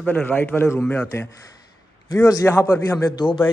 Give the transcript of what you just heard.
पहले राइट वाले रूम में आते हैं व्यूअर्स। यहाँ पर भी हमें 2 बाई